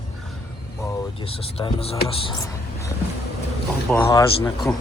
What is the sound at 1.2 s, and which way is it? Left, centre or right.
Speech, centre.